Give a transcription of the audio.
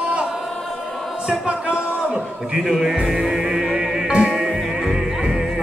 C'est pas comme Guidry.